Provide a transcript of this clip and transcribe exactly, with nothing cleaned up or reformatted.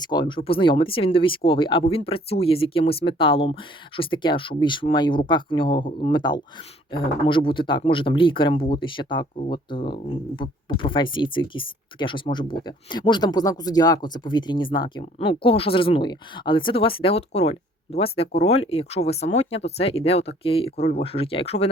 Військовим, щоб познайомитися, він де військовий, або він працює з якимось металом, щось таке, що більш має в руках в нього метал. Е, може бути так, може там лікарем бути ще так, от е, по, по професії це якесь таке щось може бути. Може, там по знаку зодіаку, це повітряні знаки. Ну, кого що зрезонує. Але це до вас іде от король. До вас іде король, і якщо ви самотня, то це іде отакий король в ваше життя. Якщо ви